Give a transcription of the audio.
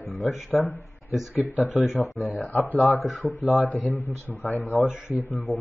Möchte. Es gibt natürlich noch eine Ablageschublade hinten zum Rein-Rausschieben, wo